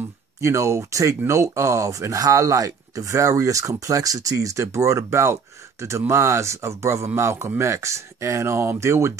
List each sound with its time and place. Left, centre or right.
0.4 s speech: right